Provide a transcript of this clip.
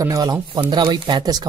करने वाला हूँ 15 बाई 35 का।